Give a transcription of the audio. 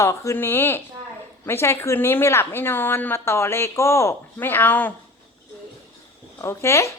ต่อคืนนี้ ใช่ ไม่ใช่คืนนี้ไม่หลับไม่นอนมาต่อเลโก้ ไม่เอา โอเค